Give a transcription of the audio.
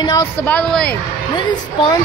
And also, by the way, this is sponsored.